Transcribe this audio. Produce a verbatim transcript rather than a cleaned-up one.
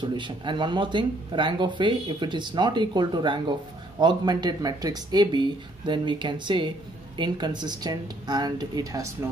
Solution. And one more thing, rank of A, if it is not equal to rank of augmented matrix A B, then we can say inconsistent and it has no